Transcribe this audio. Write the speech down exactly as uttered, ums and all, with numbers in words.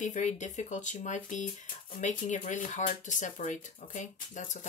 Be very difficult. She might be making it really hard to separate, okay? That's what